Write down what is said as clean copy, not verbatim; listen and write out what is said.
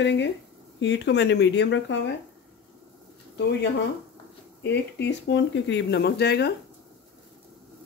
करेंगे। हीट को मैंने मीडियम रखा हुआ है, तो यहाँ 1 टीस्पून के करीब नमक जाएगा।